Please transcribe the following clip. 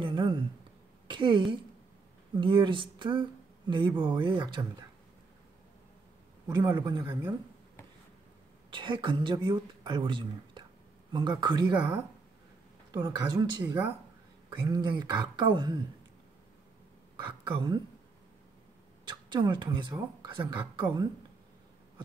는 K nearest neighbor의 약자입니다. 우리말로 번역하면 최근접 이웃 알고리즘입니다. 뭔가 거리가 또는 가중치가 굉장히 가까운 측정을 통해서 가장 가까운.